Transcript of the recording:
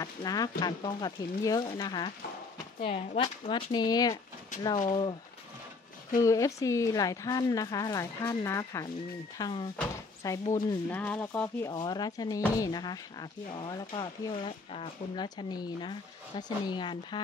นะขาดกองกฐินเยอะนะคะ แต่วัดนี้เรา คือ FC หลายท่านนะคะ หลายท่านนะผ่านทางสายบุญนะคะ แล้วก็พี่อ๋อรัชนีนะคะพี่อ๋อแล้วก็พี่ คุณรัชนีนะรัชนีงานผ้า